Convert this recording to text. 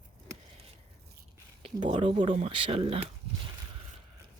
কি বড় বড় মাশাআল্লাহ।